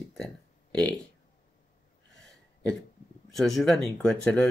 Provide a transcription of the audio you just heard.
Sitten ei. Et se olisi hyvä, niin kuin, että se.